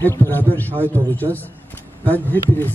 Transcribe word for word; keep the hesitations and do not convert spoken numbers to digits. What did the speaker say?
Hep beraber şahit olacağız. Ben hepinize